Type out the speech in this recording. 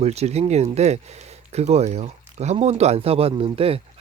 물질이 생기는데 그거예요. 한 번도 안 사봤는데.